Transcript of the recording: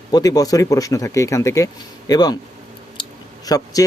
প্রতি বছরই প্রশ্ন থাকে এখান থেকে। এবং সবচেয়ে